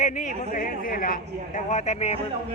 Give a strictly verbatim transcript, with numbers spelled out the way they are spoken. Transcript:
นี่เพิ่นก็เฮ็ดจังซี่ล่ะแต่พ่อแต่แม่เพิ่น